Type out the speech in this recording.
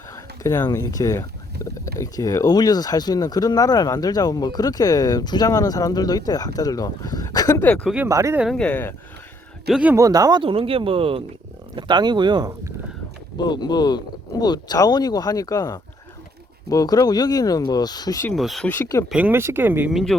그냥 이렇게 어울려서 살 수 있는 그런 나라를 만들자고 뭐 그렇게 주장하는 사람들도 있대요, 학자들도. 근데 그게 말이 되는 게 여기 뭐 남아도는 게 뭐 땅이고요. 뭐 자원이고 하니까 뭐 그러고 여기는 뭐 수십 개, 백 몇십 개의 민족.